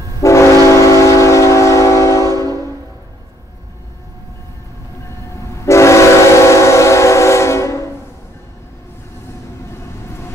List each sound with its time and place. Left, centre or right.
0.2 s train: left
5.4 s train: left
9.7 s vehicle: left